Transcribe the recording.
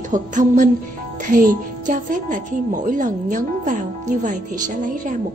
Thuật thông minh thì cho phép là khi mỗi lần nhấn vào như vậy thì sẽ lấy ra một.